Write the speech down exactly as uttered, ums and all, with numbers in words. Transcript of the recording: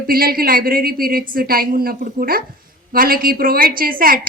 పిల్లలకి library periods time ఉన్నప్పుడు కూడా వాళ్ళకి ప్రొవైడ్ చేసే.